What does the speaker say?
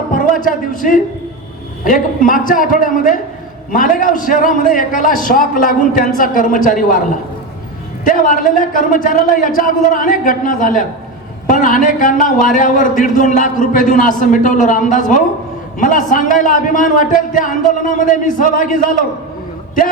परवाच्या दिवशी एक मागच्या आठवड्यामध्ये मालेगाव शहरामध्ये एकाला शॉक लागून त्यांचा कर्मचारी वारला. त्या वारलेल्या कर्मचाऱ्याला याच्या अगोदर अनेक घटना झाल्या, पण अनेकांना वाऱ्यावर 1.5-2 लाख रुपये देऊन असं मिटवलं. रामदास भाऊ, मला सांगायला अभिमान वाटेल, त्या आंदोलनामध्ये मी सहभागी झालो. त्या